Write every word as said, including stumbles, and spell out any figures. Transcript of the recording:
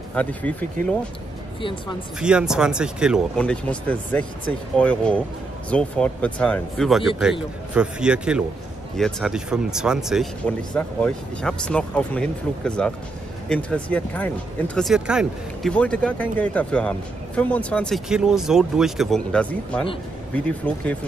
Hatte ich wie viel Kilo? vierundzwanzig. vierundzwanzig Kilo. Und ich musste sechzig Euro sofort bezahlen. Übergepäck. Kilo. Für vier Kilo. Jetzt hatte ich fünfundzwanzig und ich sag euch, ich hab's noch auf dem Hinflug gesagt, interessiert keinen. Interessiert keinen. Die wollte gar kein Geld dafür haben. fünfundzwanzig Kilo so durchgewunken. Da sieht man, wie die Flughäfen